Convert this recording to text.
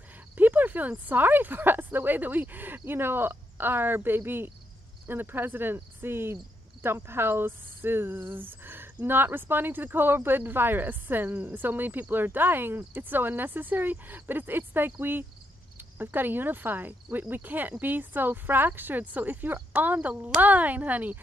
People are feeling sorry for us, the way that we, you know, our baby in the presidency dump house is not responding to the COVID virus, and so many people are dying. It's so unnecessary, but it's like we've got to unify. We can't be so fractured. So if you're on the line, honey,